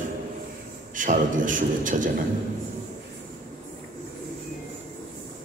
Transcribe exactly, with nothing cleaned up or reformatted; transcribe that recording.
শারদীয়ার শুভেচ্ছা জানাই।